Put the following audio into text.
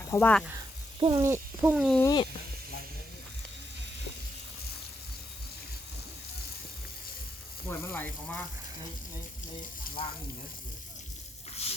เพราะว่าพรุ่งนี้ บ่อยมันไหลเข้ามาในลานนี่นะ